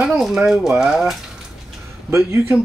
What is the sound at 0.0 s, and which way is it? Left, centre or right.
Speech, centre.